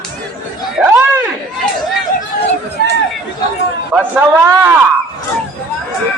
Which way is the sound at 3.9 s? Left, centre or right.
Centre.